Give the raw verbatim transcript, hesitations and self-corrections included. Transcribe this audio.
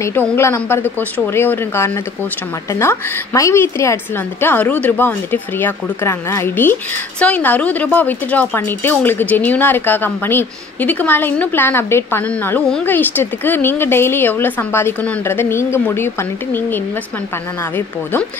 பண்ணிவிட்டு உங்களை நம்புறதுக்கோசரம் ஒரே ஒரு காரணத்துக்கோசரம் மட்டும்தான் my we three ஆட்ஸில் வந்துட்டு அறுபது ரூபா வந்துட்டு ஃப்ரீயாக கொடுக்குறாங்க ஐடி. ஸோ இந்த அறுபது ரூபா வித்ட்ரா பண்ணிவிட்டு உங்களுக்கு ஜென்யூனாக இருக்கா கம்பெனி, இதுக்கு மேலே இன்னும் பிளான் அப்டேட் பண்ணணுன்னாலும் உங்கள் இஷ்டத்துக்கு நீங்கள் டெய்லி எவ்வளோ சம்பாதிக்கணுன்றதை நீங்கள் முடிவு பண்ணிவிட்டு நீங்கள் இன்வெஸ்ட்மெண்ட் பண்ணனாவே போதும்.